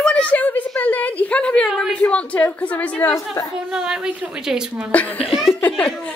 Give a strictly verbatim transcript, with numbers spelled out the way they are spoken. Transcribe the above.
Want to share with Isabel then? You can have your own room if you want to, because there is enough. It's not fun. I like waking up with Jace from on holiday.